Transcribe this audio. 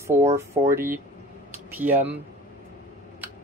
4:40 p.m.